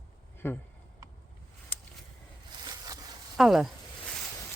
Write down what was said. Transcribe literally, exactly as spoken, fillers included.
Hmm. Ale.